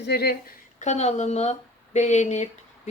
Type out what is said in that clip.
Üzere kanalımı beğenip